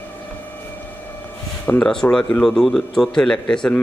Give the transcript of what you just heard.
15-16 kilo दूध चौथे lactation.